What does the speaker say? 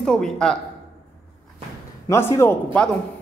No ha sido ocupado.